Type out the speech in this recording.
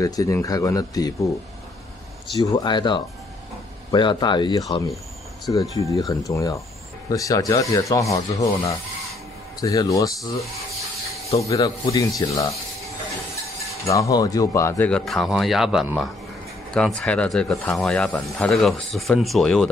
这个接近开关的底部几乎挨到，不要大于1毫米，这个距离很重要。这小角铁装好之后呢，这些螺丝都给它固定紧了，然后就把这个弹簧压板嘛，刚拆的这个弹簧压板，它这个是分左右的。